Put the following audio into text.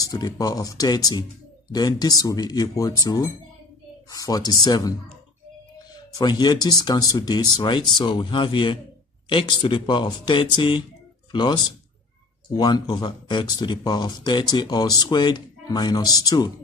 To the power of 30. Then this will be equal to 47. From here, this cancel this, right? So we have here x to the power of 30 plus 1 over x to the power of 30 all squared minus 2.